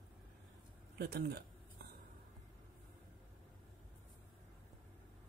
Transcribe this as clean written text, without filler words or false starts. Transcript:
Kelihatan nggak?